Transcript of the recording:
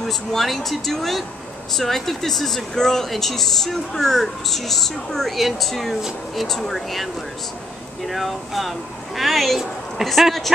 Was wanting to do it. So I think this is a girl, and she's super into her handlers. You know, hi, this is not your